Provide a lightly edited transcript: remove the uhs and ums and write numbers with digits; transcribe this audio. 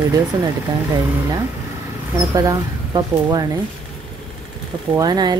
വീഡിയോസൊന്നും എടുക്കാൻ കഴിഞ്ഞില്ല. അങ്ങനെ ഇപ്പോൾ അതാ ഇപ്പോൾ പോവാണ്. ഇപ്പോൾ പോകാനായാലും.